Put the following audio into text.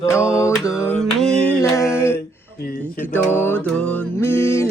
Doğdun Miley. İyi ki doğdun Miley.